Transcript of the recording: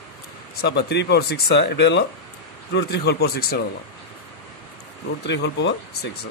So அப்போ 3 power 6 எப்படி எழுதலாம்? Root 3 whole power 6 எழுதலாம். Root 3 whole power 6.